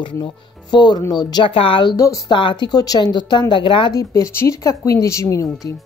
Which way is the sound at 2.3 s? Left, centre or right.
Left.